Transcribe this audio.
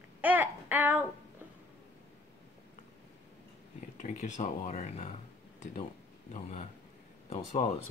It out. Yeah, drink your salt water and don't swallow it.